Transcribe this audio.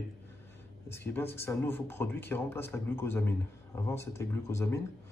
Et ce qui est bien, c'est que c'est un nouveau produit qui remplace la glucosamine. Avant, c'était glucosamine.